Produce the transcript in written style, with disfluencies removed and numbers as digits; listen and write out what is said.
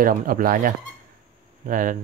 Rồi mình apply nha. Là.